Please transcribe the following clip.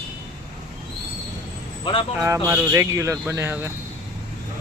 આ મારું રેગ્યુલર બને હવે.